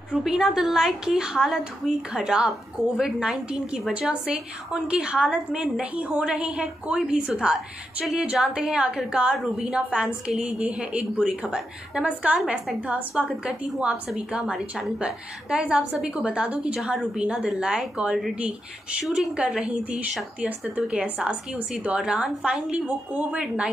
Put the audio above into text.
रुबीना दिलैक की हालत हुई खराब, कोविड-19 की वजह से उनकी हालत में नहीं हो रहे हैं कोई भी सुधार। चलिए जानते हैं आखिरकार रुबीना फैंस के लिए ये है एक बुरी खबर। नमस्कार, मैं स्निग्धा स्वागत करती हूँ आप सभी का हमारे चैनल पर। गाइस, आप सभी को बता दूं कि जहां रुबीना दिलैक ऑलरेडी शूटिंग कर रही थी शक्ति अस्तित्व के एहसास की, उसी दौरान फाइनली वो कोविड-19।